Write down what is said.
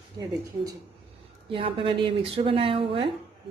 ये देखें जी, यहाँ पे मैंने ये मिक्सचर बनाया हुआ है।